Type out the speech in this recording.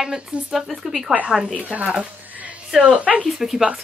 And stuff, this could be quite handy to have. So thank you, SpookyBox,